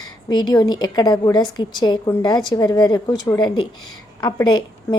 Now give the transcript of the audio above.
వీడియోని ఎక్కడా కూడా స్కిప్ చేయకుండా చివరి వరకు చూడండి. అప్పుడే.